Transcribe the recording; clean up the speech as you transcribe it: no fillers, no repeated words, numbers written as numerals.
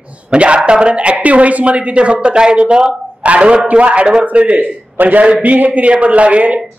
म्हणजे आतापर्यंत active voice मध्ये तिथे फक्त काय येत होतं? ॲडवर्ब किंवा ॲडवर्ब फ्रेजेस. पण ज्यावेळी बी हे क्रियापद लागेल.